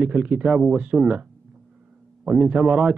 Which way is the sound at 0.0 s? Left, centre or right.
Right.